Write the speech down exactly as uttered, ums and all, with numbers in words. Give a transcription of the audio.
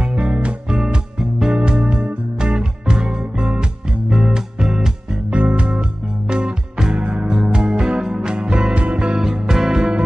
(no speech)